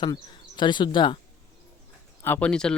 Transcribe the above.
तरीसुद्धा आपण इतर.